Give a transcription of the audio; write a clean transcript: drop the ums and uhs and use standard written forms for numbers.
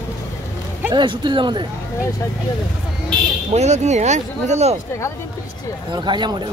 এই 70 আমাদের। মজা তুমি, হ্যাঁ মজা। খাইলাম।